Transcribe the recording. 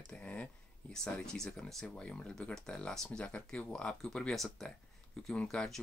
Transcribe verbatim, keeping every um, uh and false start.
कहते हैं ये सारी चीज़ें करने से वायुमंडल बिगड़ता है। लास्ट में जाकर के वो आपके ऊपर भी आ सकता है, क्योंकि उनका जो।